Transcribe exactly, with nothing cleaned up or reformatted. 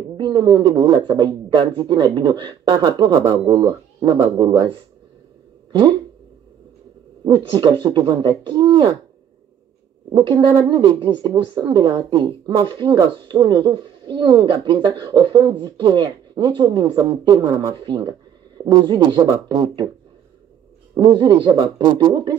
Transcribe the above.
Bino mo nde boolakisa baidentité na bino par rapport à Bagaulois na Bagauloise, hein? Botika biso tovanda kimia. Bokendaka na bino baeglise te, bosambelaka te. Mafinga soni, ozofinga Mpenza au fond du cœur, neti obimisa motema na mafinga. Bozwi deja bapoto, bozwi deja bapoto.